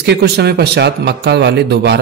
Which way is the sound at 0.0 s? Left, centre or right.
Right.